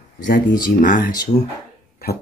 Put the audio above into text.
وزاد يجي معاها شو؟ تحط.